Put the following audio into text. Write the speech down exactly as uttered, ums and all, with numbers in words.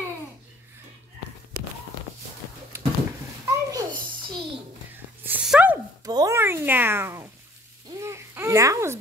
I can see. So boring now. Now it's